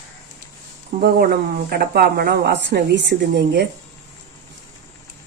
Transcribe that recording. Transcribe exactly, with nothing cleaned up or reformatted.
கும்பகோணம் கடப்பா மனம் வாசனை வீசுதுங்க இங்கே.